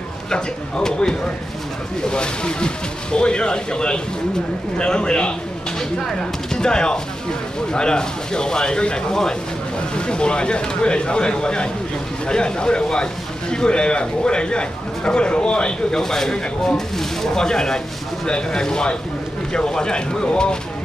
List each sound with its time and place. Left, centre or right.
0.3 s speech: centre
15.9 s speech: centre